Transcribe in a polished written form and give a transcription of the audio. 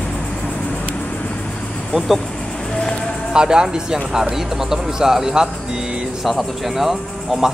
Untuk keadaan di siang hari, teman-teman bisa lihat di salah satu channel Omah.